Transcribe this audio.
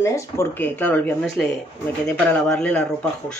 Porque claro, el viernes me quedé para lavarle la ropa a José.